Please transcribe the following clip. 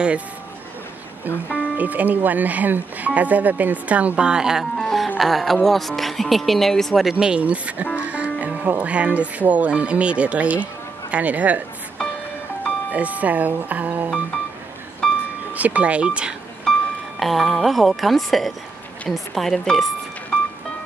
If anyone has ever been stung by a wasp, he knows what it means. Her whole hand is swollen immediately and it hurts. So she played the whole concert in spite of this.